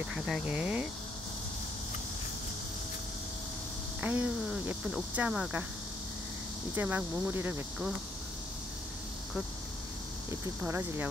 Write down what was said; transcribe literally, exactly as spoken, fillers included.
바닥에 아유, 예쁜 옥잠화가 이제 막 몽우리를 맺고 곧 잎이 벌어지려고.